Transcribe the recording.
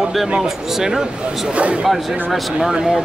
Demo Center. So if anybody's interested in learning more